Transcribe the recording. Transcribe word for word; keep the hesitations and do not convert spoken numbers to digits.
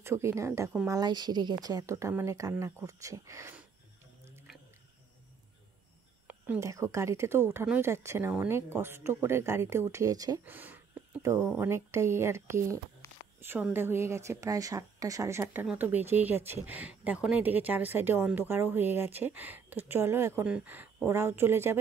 কি না দেখো মালাই ছিঁড়ে গেছে, এতটা মানে কান্না করছে। দেখো গাড়িতে তো ওঠানোই যাচ্ছে না, অনেক কষ্ট করে গাড়িতে উঠিয়েছে। তো অনেকটাই আর কি সন্ধে হয়ে গেছে, প্রায় সাতটা সাড়ে সাতটার মতো বেজেই গেছে। দেখো না এদিকে চার সাইডে অন্ধকারও হয়ে গেছে। তো চলো এখন ওরাও চলে যাবে।